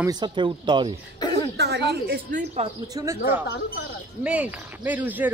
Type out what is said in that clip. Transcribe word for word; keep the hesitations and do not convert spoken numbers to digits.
Ամիսա թե ութ տարի։ ութ տարի այս նույն պատմությունը կա։ Մենք մեր ուժերով։